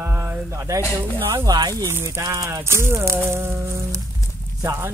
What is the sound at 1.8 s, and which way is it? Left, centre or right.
Music, right.